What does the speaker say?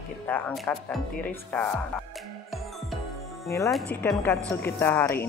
Kita angkat dan tiriskan. Inilah chicken katsu kita hari ini.